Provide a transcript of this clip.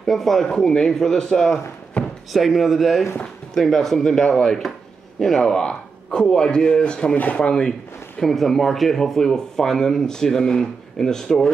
Gonna find a cool name for this segment of the day. Think about something about, like, you know, cool ideas finally coming to the market. Hopefully we'll find them and see them in the stores.